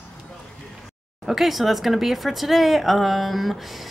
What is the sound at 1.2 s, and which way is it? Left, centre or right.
Speech, centre.